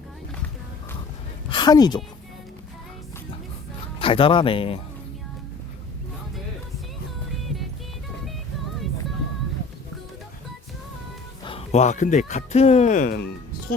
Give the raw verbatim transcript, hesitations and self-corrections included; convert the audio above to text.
한이족. 달달하네. 와, 근데 같은 소.